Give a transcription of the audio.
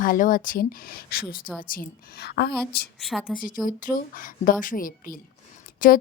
ভালো আছেন, সুস্থ আছেন। আজ 27শে চৈত্র, 10ই এপ্রিল।